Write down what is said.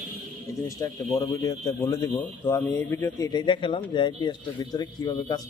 এই জিনিসটা একটা বড় ভিডিওতে বলে দিব। তো আমি এই ভিডিওতে এটাই দেখালাম যে আইপিএসটার ভিতরে কিভাবে কাজ।